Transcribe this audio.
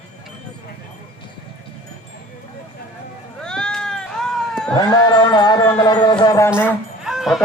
రెండవ రౌండ్ 600 అడుగుల దూరాన్ని.